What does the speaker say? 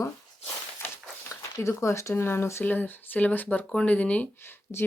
ಇದಕ್ಕೂ ಅಷ್ಟೇ ನಾನು ಸಿಲೆಬಸ್ ಬರ್ಕೊಂಡಿದ್ದೀನಿ.